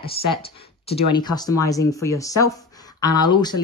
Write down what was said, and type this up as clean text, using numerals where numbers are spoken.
A set to do any customizing for yourself. And I'll also